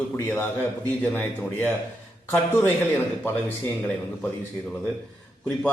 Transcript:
கூடியதாக புதிய ஜனநாயகத்தினுடைய கட்டுரைகள் எனக்கு பல விஷயங்களை வந்து பதிவு செய்துள்ளது. குறிப்பாக.